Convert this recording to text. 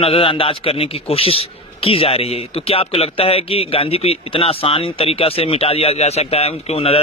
नजरअंदाज करने की कोशिश की जा रही है। तो क्या आपको लगता है कि गांधी को इतना आसान तरीका से मिटा दिया जा सकता है, उनको नजर?